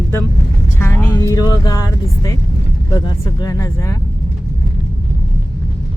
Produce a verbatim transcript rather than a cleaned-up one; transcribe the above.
एकदम छान हिरवगार दिसतंय बघा सगळा नजारा.